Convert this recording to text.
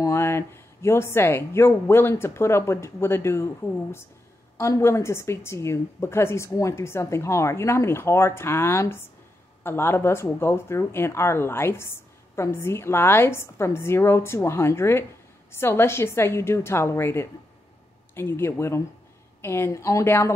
You'll say you're willing to put up with a dude who's unwilling to speak to you because he's going through something hard. You know how many hard times a lot of us will go through in our lives from 0 to 100. So let's just say you do tolerate it and you get with them. And on down the